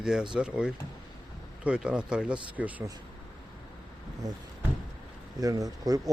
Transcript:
Diye yazar oil. Toyota anahtarıyla sıkıyorsunuz. Evet. Yerine koyup.